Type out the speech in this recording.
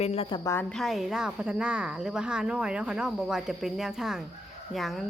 เป็นรัฐบาลไทยลาวพัฒนาหรือว่าฮานอยเนาะค่ะเนาะบ่ว่าจะเป็นแนวทางหยัง